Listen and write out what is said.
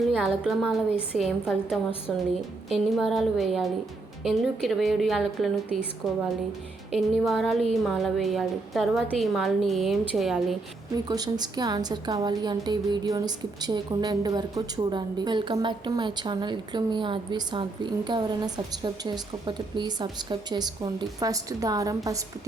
యాలకుల మాల వేస్తే ఏం ఫలితం వస్తుంది? ఎన్ని వారాలు వేయాలి? ఎందుకు 27 యాలకులను తీసుకోవాలి? ఎన్ని వారాలు ఈ మాల వేయాలి? తర్వాత ఈ మాలని ఏం చేయాలి? మీ క్వశ్చన్స్కి ఆన్సర్ కావాలి అంటే ఈ వీడియోని స్కిప్ చేయకుండా ఎండ్ వరకు చూడండి. Welcome back to my channel. ఇట్లు మీ ఆద్వి సాధ్వి. ఇంకా ఎవరైనా సబ్స్క్రైబ్ చేసుకోకపోతే ప్లీజ్ సబ్స్క్రైబ్ చేసుకోండి. ఫస్ట్ దారం పసుపు.